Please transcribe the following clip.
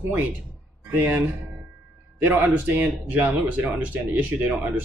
Point, then they don't understand John Lewis. They don't understand the issue. They don't understand.